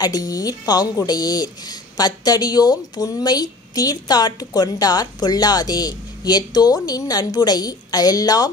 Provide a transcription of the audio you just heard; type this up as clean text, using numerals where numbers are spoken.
அடியீர் பாங்குடையீர் பத்தடியோம் புன்மை தீர்த்தாட் கொண்டார் பொல்லாதே ஏத்தோ நின் அன்புடை எல்லாம்.